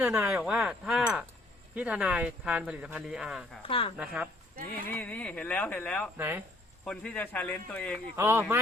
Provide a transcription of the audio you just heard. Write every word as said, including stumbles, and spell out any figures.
ทนายบอกว่าถ้าพี่ทนายทานผลิตภัณฑ์ลีอา ค่ะ นะครับ นี่นี่นี่เห็นแล้วเห็นแล้ว ไหน คนที่จะ challenge ตัวเองอีกคนหนึ่ง อ๋อไม่